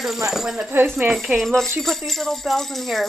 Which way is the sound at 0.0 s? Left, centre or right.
Centre.